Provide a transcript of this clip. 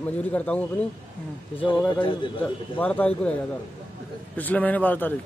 मजदूरी करता हूँ अपनी, जैसे हो गया करीब 12 तारीख को रह गया था। पिछले महीने 12 तारीख।